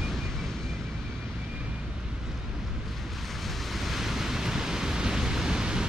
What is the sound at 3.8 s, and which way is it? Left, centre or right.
Pink noise, centre.